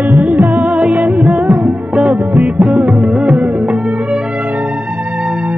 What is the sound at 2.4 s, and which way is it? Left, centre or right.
Music, right.